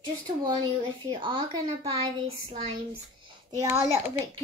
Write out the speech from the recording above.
Just to warn you, if you are going to buy these slimes, they are a little bit